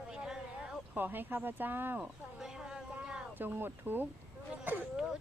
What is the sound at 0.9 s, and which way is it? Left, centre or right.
A woman's voice, right.